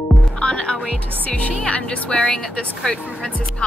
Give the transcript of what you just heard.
On our way to sushi, I'm just wearing this coat from Princess.